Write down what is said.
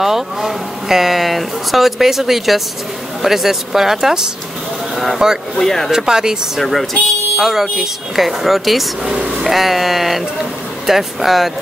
And so it's basically just, what is this, parathas? Or well, yeah, chapatis? They're rotis. Oh, rotis. Okay, rotis. And